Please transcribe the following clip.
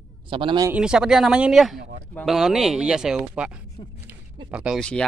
Siapa namanya? Ini siapa dia namanya ini ya? Bang Loni. Iya, saya lupa. Faktor usia.